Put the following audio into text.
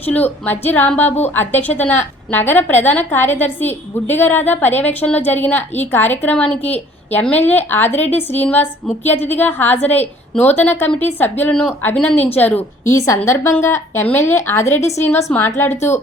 అధ్యక్షులు మజ్జి రాంబాబు అధ్యక్షతన నగర ప్రధాన కార్యదర్శి బుడ్డిగ రాధ పర్యవేక్షణలో జరిగిన ఈ కార్యక్రమానికి ఎమ్మెల్యే ఆదిరెడ్డి శ్రీనివాస్ ముఖ్య అతిథిగా హాజరై నూతన కమిటీ సభ్యులను అభినందించారు. ఈ సందర్భంగా ఎమ్మెల్యే ఆదిరెడ్డి శ్రీనివాస్ మాట్లాడుతూ,